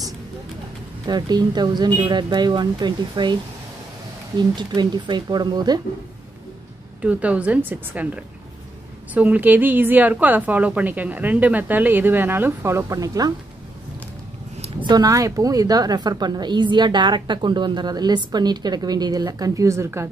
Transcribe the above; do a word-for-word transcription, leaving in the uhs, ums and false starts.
Thirteen thousand divide by one twenty five into twenty five போடும்போது two thousand six hundred. So உங்களுக்கு எது ஈஸியாக இருக்கோ அதை ஃபாலோ பண்ணிக்கோங்க. ரெண்டு மெத்தடில் எது வேணாலும் ஃபாலோ பண்ணிக்கலாம். ஸோ நான் எப்பவும் இதான் ரெஃபர் பண்ணுவேன். ஈஸியாக டேரெக்டாக கொண்டு வந்துடுறது, லெஸ் பண்ணிட்டு கிடக்க வேண்டியதில்லை, கன்ஃபியூஸ் இருக்காது.